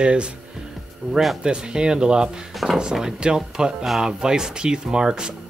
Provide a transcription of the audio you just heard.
Is wrap this handle up so I don't put vise teeth marks.